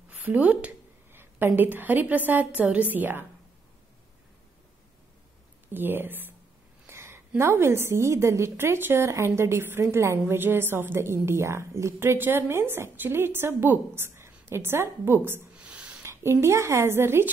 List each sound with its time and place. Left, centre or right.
0.2 s a woman's voice: right
1.1 s a woman's voice: right
5.7 s a woman's voice: right
15.5 s a sound: centre
16.0 s a woman's voice: right